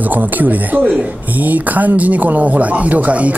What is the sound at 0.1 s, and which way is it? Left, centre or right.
Speech, right.